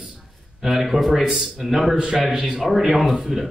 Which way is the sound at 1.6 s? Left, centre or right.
Centre.